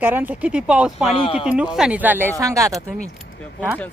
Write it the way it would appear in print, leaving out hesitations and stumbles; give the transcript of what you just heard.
कारण किती पाऊस पाणी, किती नुकसानी चाललंय सांगा आता तुम्ही. हा?